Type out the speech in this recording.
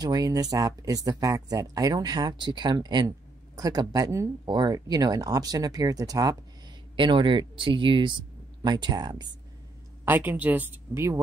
Enjoying this app is the fact that I don't have to come and click a button or, you know, an option up here at the top in order to use my tabs. I can just be